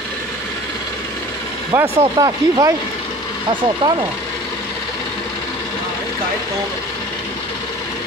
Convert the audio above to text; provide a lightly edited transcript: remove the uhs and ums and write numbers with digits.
Vai soltar aqui, vai? Vai soltar não? Aí cai, tomba.